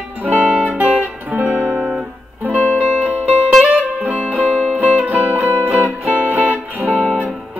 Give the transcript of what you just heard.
(no speech)